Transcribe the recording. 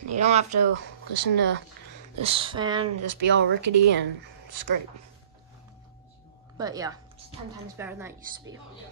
You don't have to listen to this fan just be all rickety and scrape. But yeah, it's 10 times better than it used to be.